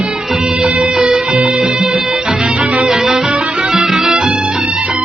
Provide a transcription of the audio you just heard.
(no speech)